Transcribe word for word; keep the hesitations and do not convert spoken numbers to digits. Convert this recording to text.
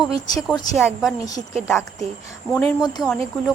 খুব ইচ্ছে করছে একবার নিশীথকে ডাকতে। মনের মধ্যে অনেকগুলো।